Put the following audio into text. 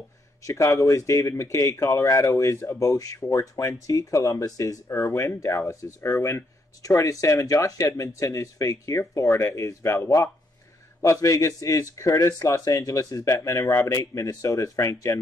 Chicago is David McKay. Colorado is Bosch 420. Columbus is Irwin. Dallas is Irwin. Detroit is Sam and Josh. Edmonton is Fake Here. Florida is Valois. Las Vegas is Curtis. Los Angeles is Batman and Robin 8. Minnesota is Frank Jen.